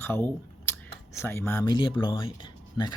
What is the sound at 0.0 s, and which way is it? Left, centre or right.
Speech, centre.